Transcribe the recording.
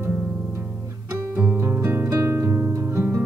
(no speech)